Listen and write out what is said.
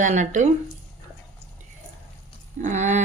అన్నట్టు.